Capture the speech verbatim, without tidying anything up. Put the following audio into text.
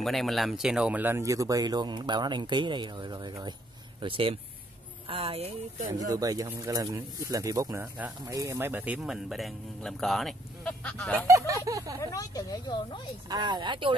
Bữa nay mình làm channel mình lên YouTube luôn, bảo nó đăng ký đây rồi rồi rồi rồi xem. À vậy làm YouTube chứ không có lên, ít lên Facebook nữa. Đó, mấy mấy bà thím mình bà đang làm cỏ này. Đó. Nó nói chừng ở vô nói gì. À, ở.